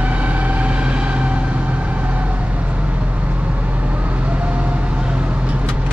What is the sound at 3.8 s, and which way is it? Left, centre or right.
Vehicle, right.